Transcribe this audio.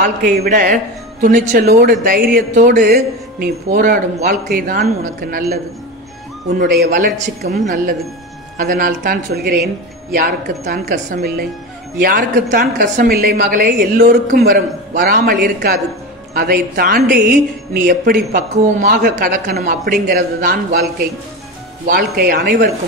வாழ்க்கையை விட துணிச்சலோடு தைரியத்தோடு நீ போராடும் வாழ்க்கை தான் உனக்கு நல்லது, உன்னுடைய வளர்ச்சிக்கும் நல்லது. அதனால் தான் சொல்கிறேன், யாருக்குத்தான் கஷ்டமில்லை, யாருக்குத்தான் கஷ்டமில்லை மகளே, எல்லோருக்கும் வரும், வராமல் இருக்காது. அதை தாண்டி நீ எப்படி பக்குவமாக கடக்கணும் அப்படிங்கிறது தான் வாழ்க்கை. வாழ்க்கை அனைவருக்கும்.